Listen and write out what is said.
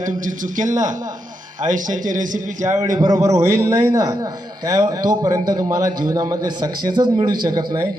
तुमची चुकेल ना, आयुष्याची रेसिपी ज्यावेळी बरोबर होईल नाही ना, तोपर्यंत तुम्हाला जीवनामध्ये सक्सेसच मिळू शकत नाही.